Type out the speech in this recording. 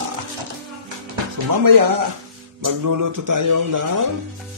So mamaya, magluluto tayo ng